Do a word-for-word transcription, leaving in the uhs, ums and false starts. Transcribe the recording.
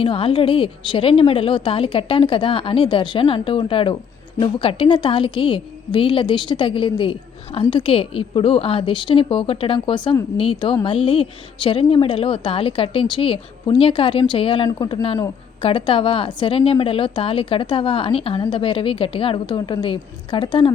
నేను ఆల్రెడీ శరణ్య మెడలో తాళి కట్టాను కదా అని దర్శన్ అంటూ ఉంటాడు. నువ్వు కట్టిన తాళికి వీళ్ళ దిష్టి తగిలింది, అందుకే ఇప్పుడు ఆ దిష్టిని పోగొట్టడం కోసం నీతో మళ్ళీ శరణ్య మెడలో తాళి కట్టించి పుణ్యకార్యం చేయాలనుకుంటున్నాను. కడతావా శరణ్య మెడలో తాళి కడతావా అని ఆనందభైరవి గట్టిగా అడుగుతూ ఉంటుంది. కడతానమ్మా.